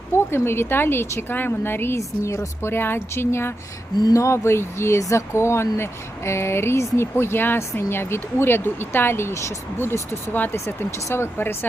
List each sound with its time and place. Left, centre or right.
0.3 s speech: left
2.0 s speech: left